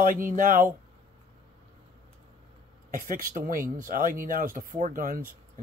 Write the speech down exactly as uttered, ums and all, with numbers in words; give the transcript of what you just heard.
All I need now, I fixed the wings. All I need now is the four guns.